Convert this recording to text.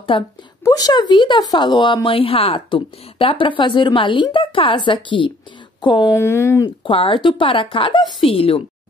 Puxa vida, falou a mãe rato, dá para fazer uma linda casa aqui, com um quarto para cada filho.